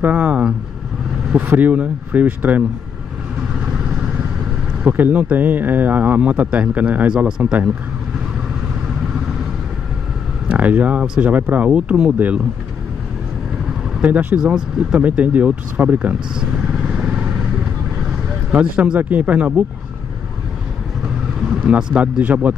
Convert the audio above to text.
para o frio, né? Frio extremo. Porque ele não tem a manta térmica, né? A isolação térmica. Aí você já vai para outro modelo. Tem da X11 e também tem de outros fabricantes. Nós estamos aqui em Pernambuco, na cidade de Jaboatão.